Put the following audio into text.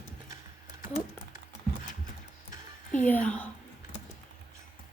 Hop. Yeah.